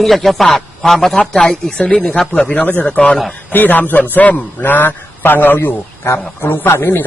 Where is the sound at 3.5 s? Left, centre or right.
Left.